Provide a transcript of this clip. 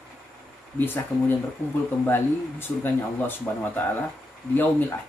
bisa kemudian berkumpul kembali di surganya Allah Subhanahu wa taala di yaumil akhir.